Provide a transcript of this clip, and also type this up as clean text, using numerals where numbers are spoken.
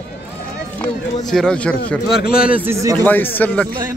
سير اجر سير. تبارك الله على سي الزيتون. الله يسر لك.